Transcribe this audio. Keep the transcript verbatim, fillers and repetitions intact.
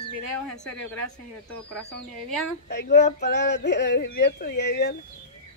Videos, en serio, gracias y de todo corazón, doña Viviana. ¿Algunas palabras de agradecimiento, doña Viviana?